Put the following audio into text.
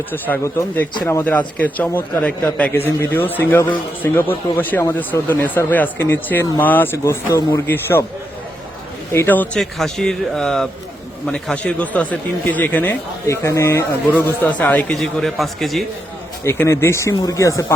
স্বাগতম। দেখছেন আমাদের আজকে চমৎকার একটা প্যাকেজিং ভিডিও। সিঙ্গাপুর প্রবাসী আমাদের শ্রদ্ধ নেসার ভাই আজকে নিচ্ছেন মাছ, গোস্ত, মুরগি সব। এইটা হচ্ছে খাসির, মানে খাসির গোস্ত আছে 3 কেজি এখানে। এখানে গরুর গোস্ত আছে 2.5 কেজি করে 5 কেজি। এখানে দেশি মুরগি আছে।